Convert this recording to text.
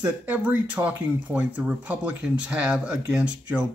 That every talking point the Republicans have against Joe